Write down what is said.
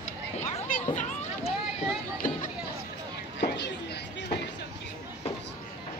Arkansas? You're so cute.